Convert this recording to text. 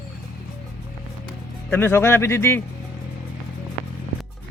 તમે સોગન આપી દીધી.